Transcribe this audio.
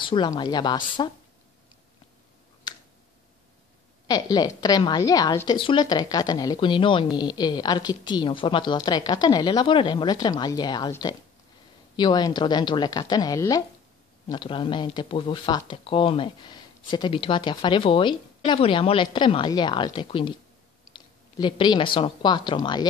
Sulla maglia bassa e le 3 maglie alte sulle 3 catenelle, quindi in ogni archettino formato da 3 catenelle lavoreremo le 3 maglie alte. Io entro dentro le catenelle, naturalmente poi voi fate come siete abituati a fare voi, e lavoriamo le 3 maglie alte, quindi le prime sono 4 maglie.